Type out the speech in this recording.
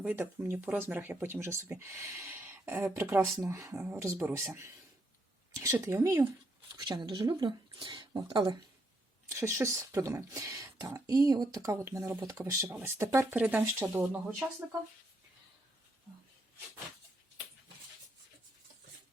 Вийде мені по розмірах, я потім вже собі прекрасно розберуся. Шити я вмію, хоча не дуже люблю, от, але щось придумаємо. Так, і от така от в мене роботка вишивалась. Тепер перейдемо ще до одного учасника.